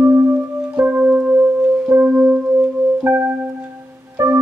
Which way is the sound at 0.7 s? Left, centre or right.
Centre.